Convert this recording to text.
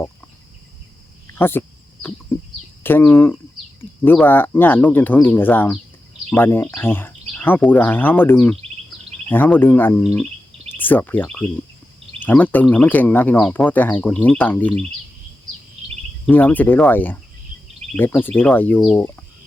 เฮาสิ เข่ง หรือว่าย่านลงจนถึงดินก็ซ่าง บัดนี้ให้เฮาผูกแล้วให้เฮามาดึงอัน เสือกเผือกขึ้น ให้มันตึงให้มันเข่งนะพี่น้อง เพราะแต่ให้ก้อนหินตั้งดิน เหยื่อมันสิได้ลอย เบ็ดมันสิได้ลอยอยู่